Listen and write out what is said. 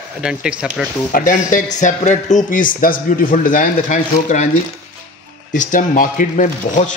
Identic separate 2 Identic separate 2 piece 10 beautiful design दिखाएं, show कराएं जी। इस टाइम मार्केट में बहुत।